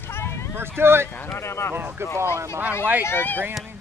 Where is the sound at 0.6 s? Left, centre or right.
Right.